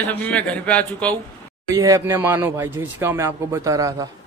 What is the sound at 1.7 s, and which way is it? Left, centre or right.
Speech, centre.